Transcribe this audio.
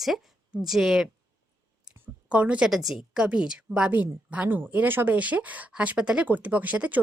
যে কর্ণ চ্যাটার্জি, কবির, বাবিন, ভানু এরা সবাই এসে হাসপাতালে কর্তৃপক্ষের সাথে।